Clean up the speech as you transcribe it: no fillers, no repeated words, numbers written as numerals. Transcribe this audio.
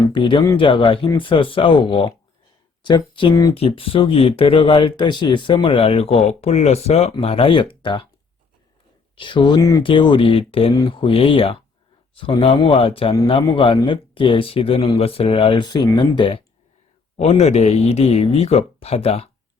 비령자가 힘써 싸우고 적진 깊숙이 들어갈 뜻이 있음을 알고 불러서 말하였다. 추운 겨울이 된 후에야 소나무와 잣나무가 늦게 시드는 것을 알 수 있는데 오늘의 일이 위급하다.